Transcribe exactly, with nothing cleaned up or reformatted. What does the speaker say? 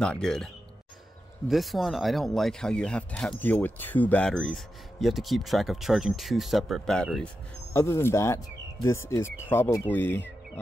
Not good. This one, I don't like how you have to have, deal with two batteries. You have to keep track of charging two separate batteries. Other than that, this is probably